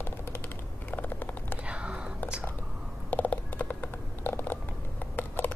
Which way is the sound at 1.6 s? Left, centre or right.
Centre.